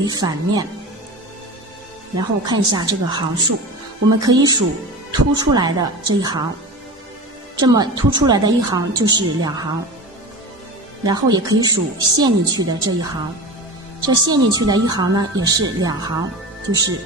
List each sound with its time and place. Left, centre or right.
0.0 s a woman's voice: centre
2.1 s a woman's voice: centre
7.5 s a woman's voice: centre
11.1 s a woman's voice: centre